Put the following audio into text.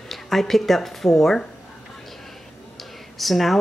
I picked up 4. So now